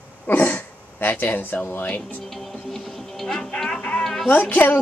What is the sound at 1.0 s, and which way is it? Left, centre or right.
Speech, left.